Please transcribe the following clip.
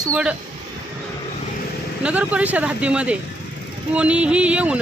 म्हसवड नगर परिषद हद्दीमध्ये कोणीही येऊन.